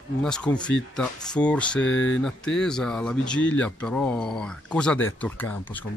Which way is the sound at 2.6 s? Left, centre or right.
Centre.